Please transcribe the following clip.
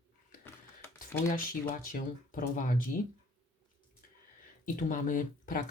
Twoja siła cię prowadzi. I tu mamy